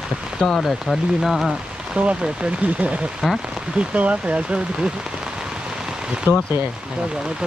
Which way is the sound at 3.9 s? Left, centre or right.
Right.